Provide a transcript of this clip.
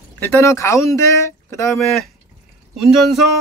일단은 가운데, 그 다음에 운전석,